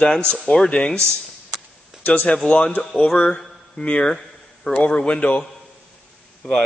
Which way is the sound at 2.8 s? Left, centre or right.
Centre.